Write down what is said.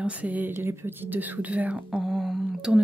C'est les petits dessous de verre en tournesol.